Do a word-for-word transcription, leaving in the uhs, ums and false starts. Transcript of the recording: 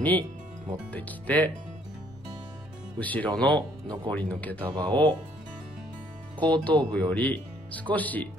に持ってきて、後ろの残りの毛束を後頭部より少し。